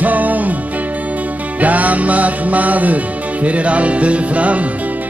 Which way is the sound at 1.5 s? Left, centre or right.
Right.